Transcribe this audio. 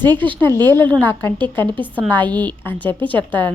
శ్రీకృష్ణ లీలలు నా కంటికి కనిపిస్తున్నాయి అని చెప్పి చెప్తాడు.